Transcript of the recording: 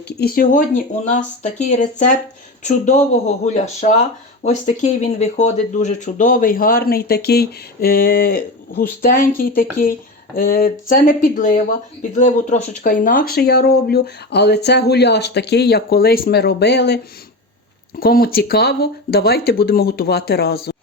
І сьогодні у нас такий рецепт чудового гуляша. Ось такий він виходить, дуже чудовий, гарний, такий густенький такий. Це не підлива, підливу трошечки інакше я роблю, але це гуляш такий, як колись ми робили. Кому цікаво, давайте будемо готувати разом.